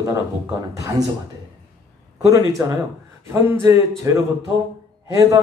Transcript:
나라 못 가는 단서가 돼. 그런 있잖아요. 현재 죄로부터 해방.